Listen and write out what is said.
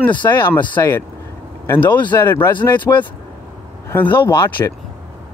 To say, I'm going to say it. And those that it resonates with, they'll watch it.